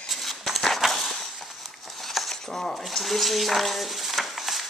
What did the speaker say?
Got a delivery note.